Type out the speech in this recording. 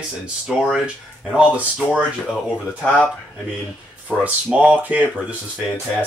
And storage, and all the storage over the top. I mean, for a small camper, this is fantastic.